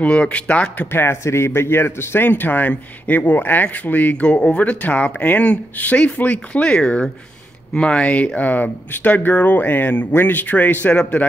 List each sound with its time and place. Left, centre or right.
0.0 s speech: centre
0.9 s speech: left